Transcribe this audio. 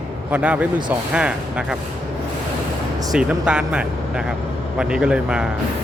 Honda Wave 125 นะครับ สีน้ำตาลใหม่นะครับ วันนี้ก็เลยมา